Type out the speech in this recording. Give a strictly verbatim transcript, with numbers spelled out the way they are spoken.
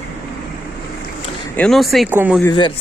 Eu não sei como viver.